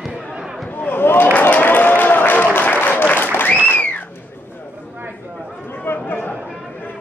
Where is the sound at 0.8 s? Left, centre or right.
Left.